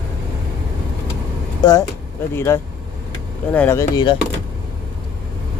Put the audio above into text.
Đấy, cái gì đây? Cái này là cái gì đây?